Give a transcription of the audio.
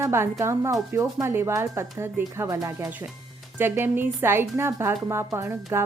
બાંધકામમાં ઉપયોગમાં લેવાયેલ પથ્થર દેખાવા લાગ્યા છે. ચેકડેમની સાઈડના ભાગમાં પણ.